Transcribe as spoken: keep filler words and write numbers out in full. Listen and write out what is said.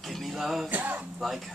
Give me love like.